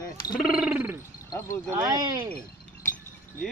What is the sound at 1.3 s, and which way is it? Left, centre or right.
Speech, left.